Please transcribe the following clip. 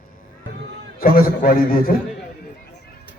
সঙ্গে সঙ্গে বাড়িয়ে দিয়েছে।